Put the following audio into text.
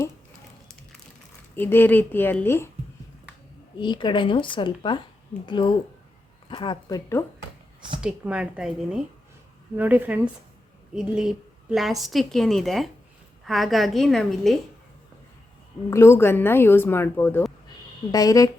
ಇದೇ ರೀತಿಯಲ್ಲಿ ಈ ಕಡೆನೂ ಸ್ವಲ್ಪ ಗ್ಲೂ ಹಾಕಿಬಿಟ್ಟು ಸ್ಟಿಕ್ ಮಾಡ್ತಾಯಿದ್ದೀನಿ. ನೋಡಿ ಫ್ರೆಂಡ್ಸ್, ಇಲ್ಲಿ ಪ್ಲ್ಯಾಸ್ಟಿಕ್ ಏನಿದೆ, ಹಾಗಾಗಿ ನಾವಿಲ್ಲಿ ಗ್ಲೂ ಗನ್ನ ಯೂಸ್ ಮಾಡ್ಬೋದು. ಡೈರೆಕ್ಟ್.